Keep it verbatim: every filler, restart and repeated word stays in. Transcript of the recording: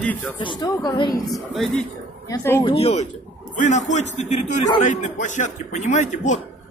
Да что вы говорите? Отойдите. Я Что вы делаете? Вы находитесь на территории строительной площадки, понимаете? Вот.